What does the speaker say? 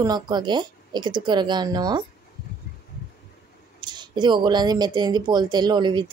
3ක් වගේ එකතු කරගන්නවා. ඉතින් ඔයගොල්ලන් මෙතනදී පොල් තෙල්, ඔලිව්.